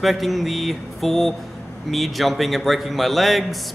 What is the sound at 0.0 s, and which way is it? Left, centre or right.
A man's voice, centre.